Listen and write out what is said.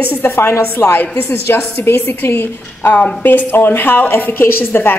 This is the final slide. This is just to basically based on how efficacious the vaccine.